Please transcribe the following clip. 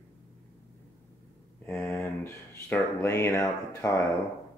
And start laying out the tile.